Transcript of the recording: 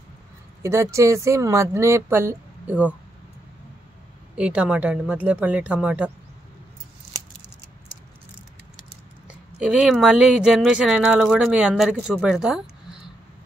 ఇది వచ్చేసి మదనపల్లి, ఇగో ఈ టమాటా అండి, మదనేపల్లి టమాటా. ఇవి మళ్ళీ జనరేషన్ అయిన వాళ్ళు కూడా మీ అందరికీ చూపెడతా.